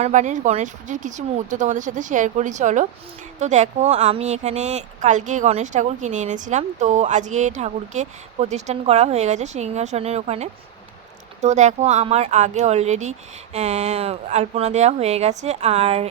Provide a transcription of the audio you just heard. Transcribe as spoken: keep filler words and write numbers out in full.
বাড়ির গণেশ পুজোর কিছু মুহূর্ত তোমাদের সাথে শেয়ার করি, চলো। তো দেখো, আমি এখানে কালকে গণেশ ঠাকুর কিনে এনেছিলাম, তো আজকে ঠাকুরকে প্রতিষ্ঠান করা হয়ে গেছে সিংহাসনের ওখানে। তো দেখো, আমার আগে অলরেডি আলপনা দেওয়া হয়ে গেছে আর।